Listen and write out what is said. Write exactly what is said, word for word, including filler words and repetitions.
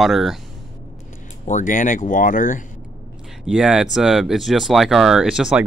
Water. Organic water. Yeah, it's uh, it's just like our, it's just like.